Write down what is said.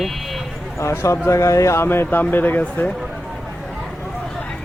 সব জায়গায় আমের দাম বেড়ে গেছে।